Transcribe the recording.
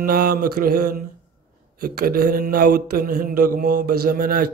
ምክርህን እቅድህንና ውጥንህን ደግሞ በዘመናችን።